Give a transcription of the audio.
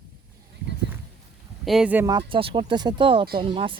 এই যে মাছ চাষ করতেছে তো মাছ।